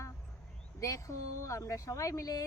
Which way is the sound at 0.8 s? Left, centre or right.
Left.